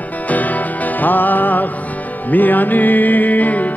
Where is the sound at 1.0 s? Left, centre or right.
Left.